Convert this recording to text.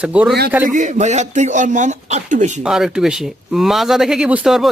গরুর কি খালি ভাই এর থেকে ওর মান একটু বেশি, আর একটু বেশি। মাজা দেখে কি বুঝতে পারবো?